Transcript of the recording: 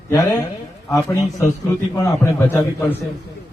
ત્યારે આપણી સંસ્કૃતિ પણ આપણે બચાવવી પડશે.